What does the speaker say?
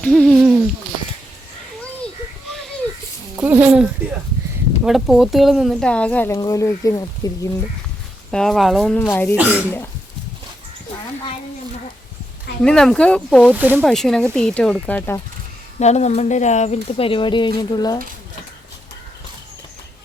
ഇവിടെ പോത്തുകൾ നിന്നിട്ട് ആകെ അലങ്കോലമൊക്കെ നിർത്തിയിരിക്കുന്നുണ്ട്. ആ വളമൊന്നും വാരിയിട്ടില്ല. ഇനി നമുക്ക് പോത്തിനും പശുവിനൊക്കെ തീറ്റ കൊടുക്കാം കേട്ടോ. ഇതാണ് നമ്മുടെ രാവിലത്തെ പരിപാടി കഴിഞ്ഞിട്ടുള്ള.